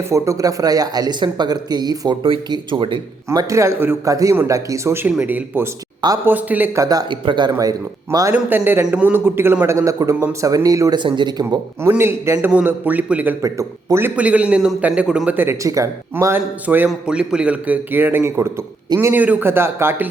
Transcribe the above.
ഫോട്ടോഗ്രാഫറായ Allison പകർത്തിയ ഈ ഫോട്ടോയ്ക്ക് ചുവടിൽ മറ്റൊരാൾ ഒരു കഥയുമുണ്ടാക്കി സോഷ്യൽ മീഡിയയിൽ പോസ്റ്റ്. ആ പോസ്റ്റിലെ കഥ ഇപ്രകാരമായിരുന്നു. മാനും തന്റെ 2-3 കുട്ടികളും അടങ്ങുന്ന കുടുംബം സവന്നയിലൂടെ സഞ്ചരിക്കുമ്പോൾ മുന്നിൽ 2-3 പുള്ളിപ്പുലികൾ പെട്ടു. പുള്ളിപ്പുലികളിൽ നിന്നും തന്റെ കുടുംബത്തെ രക്ഷിക്കാൻ മാൻ സ്വയം പുള്ളിപ്പുലികൾക്ക് കീഴടങ്ങിക്കൊടുത്തു. ഇങ്ങനെയൊരു കഥ കാട്ടിൽ